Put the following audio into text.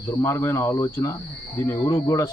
దుర్మార్గమైన ఆలోచన. దీన్ని ఎవరు కూడా.